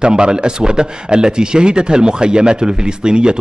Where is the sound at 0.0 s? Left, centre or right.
Right.